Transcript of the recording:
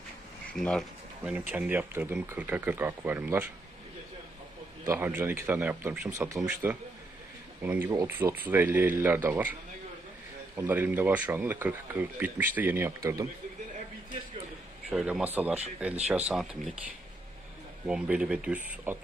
Şunlar benim kendi yaptırdığım 40'a 40 akvaryumlar. Daha önceden iki tane yaptırmıştım, satılmıştı. Bunun gibi 30-30 ve 50-50'ler de var. Onlar elimde var şu anda da 40'a 40 bitmişti, yeni yaptırdım. Şöyle masalar 50'şer santimlik. Bombeli ve düz.